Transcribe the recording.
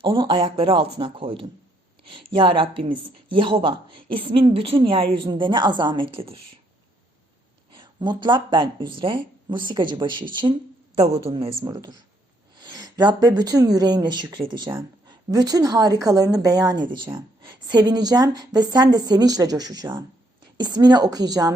Onun ayakları altına koydun. Ya Rabbimiz, Yehova, ismin bütün yeryüzünde ne azametlidir. Mutlabben üzere musikacı başı için Davud'un mezmurudur. Rabbe bütün yüreğimle şükredeceğim. Bütün harikalarını beyan edeceğim. Sevineceğim ve sen de sevinçle coşacağım. İsmini okuyacağım.